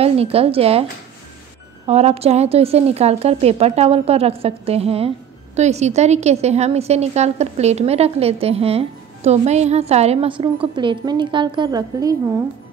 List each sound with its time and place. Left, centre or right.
0.0 s a woman's voice: centre
1.9 s a woman's voice: centre